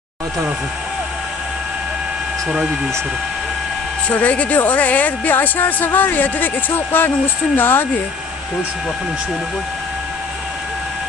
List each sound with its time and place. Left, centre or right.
4.1 s speech: left